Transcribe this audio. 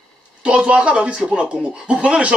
Tozwaka barisque mpo na Congo. Vous prenez les gens.